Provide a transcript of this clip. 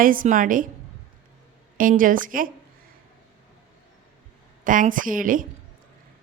ಮಾಡಿ ಏಂಜಲ್ಸ್ಗೆ thanks ಹೇಳಿ.